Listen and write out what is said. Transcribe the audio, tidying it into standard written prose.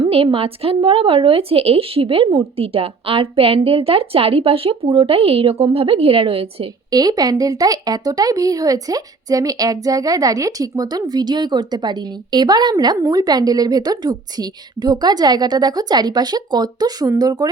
সামনে মাঝখান বরাবর রয়েছে এই শিবের মূর্তিটা, আর প্যান্ডেল তার চারিপাশে পুরোটাই এইরকম ভাবে ঘেরা রয়েছে। এই প্যান্ডেলটায় এতটাই ভিড় হয়েছে যে আমি এক জায়গায় দাঁড়িয়ে ঠিক মতন ভিডিওই করতে পারিনি। এবার আমরা মূল প্যান্ডেলের ভেতর ঢুকছি। ঢোকার জায়গাটা দেখো চারিপাশে কত সুন্দর করে।